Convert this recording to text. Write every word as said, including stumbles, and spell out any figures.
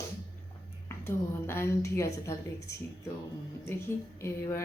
তো আমি ঠিক আছে তাহলে দেখছি, তো দেখি এবার।